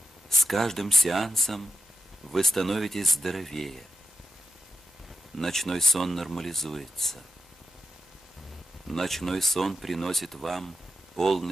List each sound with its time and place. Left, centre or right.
0.4 s speech: centre
5.4 s speech: centre
8.8 s speech: centre